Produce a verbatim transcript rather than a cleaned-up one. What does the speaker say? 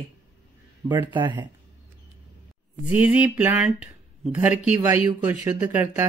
बढ़ता है। जीजी प्लांट घर की वायु को शुद्ध करता।